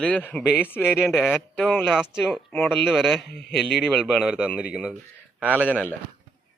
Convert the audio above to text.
ഇതിൽ base variant ഏറ്റവും last മോഡലിൽ വരെ LED ബൾബാണ് അവർ തന്നിരിക്കുന്നത്, ഹാലജൻ അല്ല.